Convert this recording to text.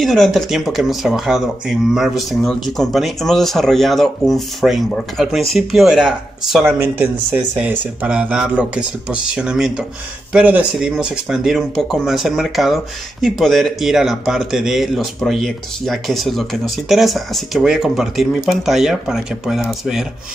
Y durante el tiempo que hemos trabajado en Marbus Technology Company, hemos desarrollado un framework. Al principio era solamente en CSS para dar lo que es el posicionamiento, pero decidimos expandir un poco más el mercado y poder ir a la parte de los proyectos, ya que eso es lo que nos interesa. Así que voy a compartir mi pantalla para que puedas ver.